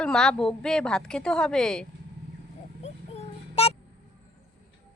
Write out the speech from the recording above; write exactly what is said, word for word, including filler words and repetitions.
মা বকবে, ভাত খেতে হবে।